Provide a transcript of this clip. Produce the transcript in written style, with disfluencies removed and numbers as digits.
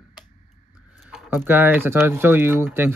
Hope guys, that's all I have to show you. Thanks.